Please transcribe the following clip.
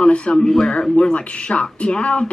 Somewhere, we're like shocked. Yeah.